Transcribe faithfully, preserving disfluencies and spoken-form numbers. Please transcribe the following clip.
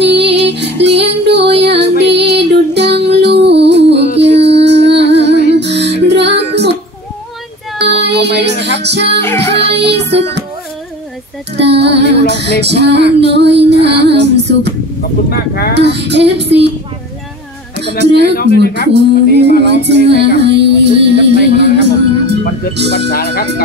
เลี้ยงดูอย่างดีดุจดังลูกยา รักหมดหัวใจ ช้างไทยซุปเปอร์สตาร์ช้างน้อยน้ำสุ ขอบคุณมากครับ เอฟซี รักหมดหัวใจ วันเกิดวันษานะครับ